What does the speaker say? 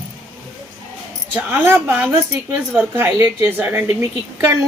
చాలా బాగా sequence work highlight చేశాడండి. మీకు ఇక్కడ.